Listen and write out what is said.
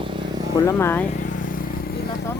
ผลไม้ กินละสอง